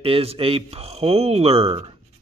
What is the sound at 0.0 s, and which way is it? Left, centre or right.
Speech, right.